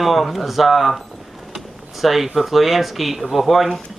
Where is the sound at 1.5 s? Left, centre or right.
Centre.